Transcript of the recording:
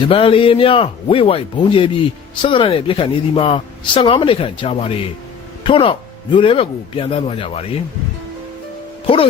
ဂျပန်လေယာဉ်များဝေ့ဝိုက်ဘုံကျဲပြီးစက်သေနတ်နဲ့ပစ်ခတ်နေသည်မှာ15မိနစ်ခန့်ကြာပါတယ်။ထို့နောက်မြို့ထဲဘက်ကိုပျံသန်းသွားကြပါတယ်။ဖိုးတို့။